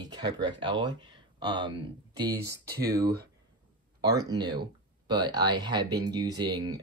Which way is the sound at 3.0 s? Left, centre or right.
Right.